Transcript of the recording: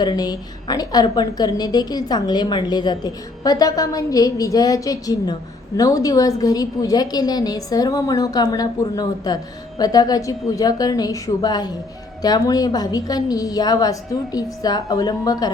करणे आणि अर्पण करणे देखील चांगले मानले जाते. पताका म्हणजे विजयाचे चिन्ह. 9 दिवस घरी पूजा केल्याने सर्व मनोकामना पूर्ण होतात. पताकाची पूजा करणे शुभ आहे. त्यामुळे भाविकांनी या वास्तू टिप्सचा अवलंब करा.